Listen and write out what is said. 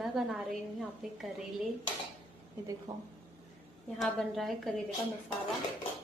मैं बना रही हूँ यहाँ पे करेले, ये देखो यहाँ बन रहा है करेले का मसाला।